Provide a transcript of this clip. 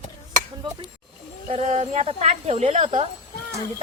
तर मी आता ताट ठेवलेलं होतं म्हणजे.